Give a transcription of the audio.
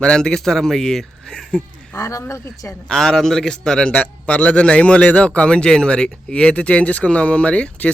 మరి ఎంతకి ఇస్తారమ్మా ఇవి? 600కి ఇచ్చాను. 600కి ఇస్తున్నారంట. పర్లేదు, నయమో లేదో కామెంట్ చేయండి. మరి ఇవి అయితే చేంజ్ చేసుకుందామా మరి.